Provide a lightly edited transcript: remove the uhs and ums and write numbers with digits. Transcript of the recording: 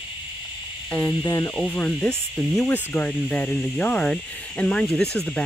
And then over in this, the newest garden bed in the yard, and mind you, this is the